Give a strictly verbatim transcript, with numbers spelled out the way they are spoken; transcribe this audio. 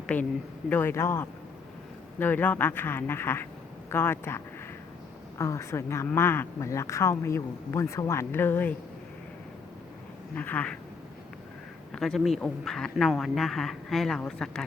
เป็นโดยรอบ โดยรอบอาคารนะคะ ก็จะ เออสวยงามมากเหมือนเราเข้ามาอยู่บนสวรรค์เลย นะคะ แล้วก็จะมีองค์พระนอนนะคะ ให้เราสักกา